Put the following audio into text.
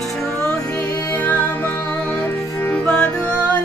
হে আমার বাদল।